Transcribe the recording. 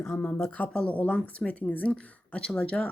Anlamda kapalı olan kısmetinizin açılacağı.